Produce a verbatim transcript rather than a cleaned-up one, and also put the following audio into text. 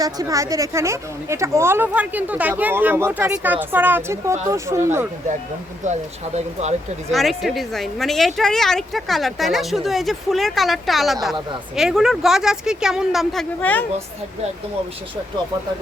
যাচ্ছে ভাইদের এখানে। এটা অল ওভার কিন্তু দেখেন এমব্রয়ডারি কাজ করা আছে, কত সুন্দর। কিন্তু একদম কিন্তু সাদা কিন্তু আরেকটা ডিজাইন। আরেকটা ডিজাইন, মানে এটারই আরেকটা কালার, তাই না? শুধু এই যে ফুলের কালারটা আলাদা। আলাদা আছে। এগুলোর গজ আজকে কেমন দাম থাকবে ভাইয়া? গজ থাকবে একদম অবিশ্বাস্য একটা অফার থাকবে।